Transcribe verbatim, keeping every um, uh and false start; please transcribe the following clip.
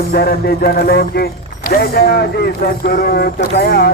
धरती जनलोकी, जय जयाजी सद्गुरु तुकया.